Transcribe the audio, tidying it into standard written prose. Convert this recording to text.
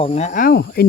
นะเอ้าไอ้